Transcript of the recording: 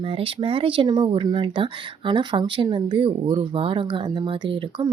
Marriage என்னமோ ஒரு நாள் தான், ஆனால் ஃபங்க்ஷன் வந்து ஒரு வாரங்க அந்த மாதிரி இருக்கும்.